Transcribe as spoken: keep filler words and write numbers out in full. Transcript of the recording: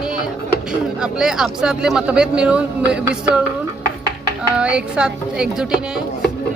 आणि आपले आपसातले मतभेद मिळून मि- विसरून अ, एकसाथ एकजुटीने.